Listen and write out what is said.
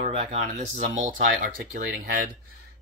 We're back on, and this is a multi-articulating head.